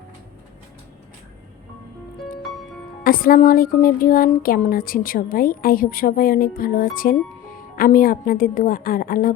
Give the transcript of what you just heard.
আসসালামু আলাইকুম এভরিওয়ান, কেমন আছেন সবাই? I hope সবাই অনেক ভালো আছেন। আমিও আপনাদের দোয়া আর আল্লাহ।